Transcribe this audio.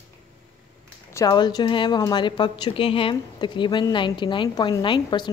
चावल जो हैं वो हमारे पक चुके हैं, तकरीबन 99.9%